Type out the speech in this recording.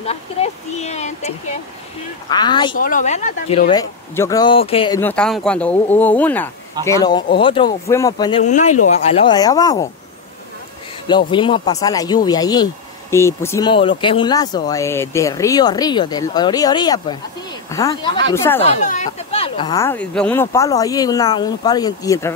Unas crecientes que... Ay, solo verla también. Quiero ver, yo creo que no estaban cuando hubo una, que nosotros fuimos a poner un nylon al lado de allá abajo. Lo fuimos a pasar la lluvia allí y pusimos lo que es un lazo de río a río, de orilla a orilla, pues. Así. Ajá, cruzado. Digamos, Este palo a este palo. Ajá, con unos palos allí, unos palos y entre